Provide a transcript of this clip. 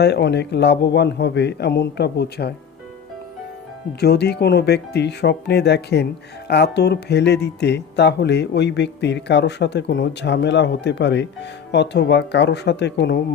অনেক লাভবান হবে এমনটা বোঝায়। যদি কোনো ব্যক্তি স্বপ্নে দেখেন আতর ফেলে দিতে, তাহলে ওই ব্যক্তির কারো সাথে কোনো ঝামেলা হতে পারে অথবা কারো সাথে কোনো।